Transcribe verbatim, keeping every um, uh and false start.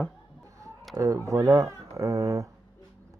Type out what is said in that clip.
Euh, voilà. Euh,